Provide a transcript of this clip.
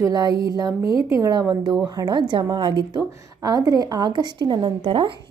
July ಇಲ್ಲ ಮೇ ತಿಂಗಳ ಒಂದು ಹಣ ಜಮಾ ಆಗಿತ್ತು. ಆದರೆ ಆಗಸ್ಟಿನ ನಂತರ.